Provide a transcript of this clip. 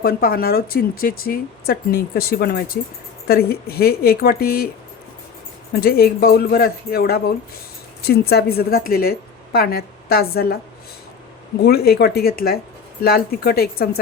आपण पाहणार आहोत चिंचेची चटणी कशी बनवायची. तर हे एक वाटी म्हणजे एक बाऊलभर एवढा बाऊल चिंचा भिजत घातलेले आहेत पाण्यात, तास झाला. गूळ एक वाटी घेतला आहे, लाल तिखट एक चमचा.